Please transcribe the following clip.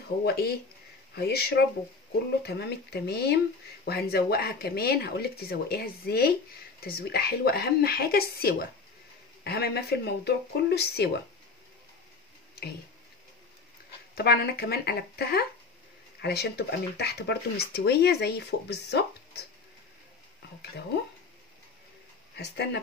هو إيه هيشرب وكله تمام التمام. وهنزوقها كمان، هقولك تزوقيها إزاي تزويقه حلوة. اهم حاجة السوى، اهم ما في الموضوع كله السوى اهي. طبعا أنا كمان قلبتها علشان تبقى من تحت برضو مستوية زي فوق بالظبط اهو كده اهو. هستنى.